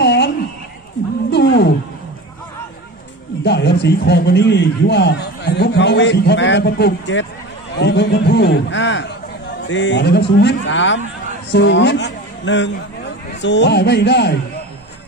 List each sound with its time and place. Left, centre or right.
0.0 s a sound: left
1.3 s roaring cats: left
3.4 s a man's voice: left